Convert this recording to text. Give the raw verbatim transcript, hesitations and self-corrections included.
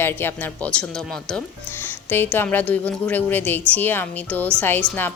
আর কি আপনার পছন্দ মতো। তো এই তো আমরা দুই বোন ঘুরে ঘুরে দেখছি। আমি তো সাইজ না।